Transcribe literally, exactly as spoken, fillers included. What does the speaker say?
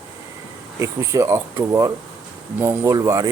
একুশে অক্টোবর মঙ্গলবারে।